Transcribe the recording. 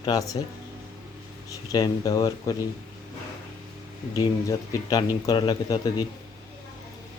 আছে, সেটা আমি ব্যবহার করি। ডিম যতদিন টার্নিং করা লাগে ততদিন।